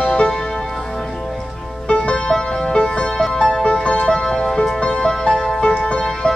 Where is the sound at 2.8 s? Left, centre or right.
Left.